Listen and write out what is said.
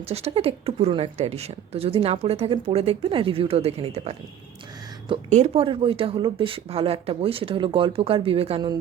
টাকা। এটা একটু পুরনো একটা এডিশন, তো যদি না পড়ে থাকেন পড়ে দেখবেন আর রিভিউটাও দেখে নিতে পারেন। তো এর পরের বইটা হলো বেশ ভালো একটা বই, সেটা হলো গল্পকার বিবেকানন্দ।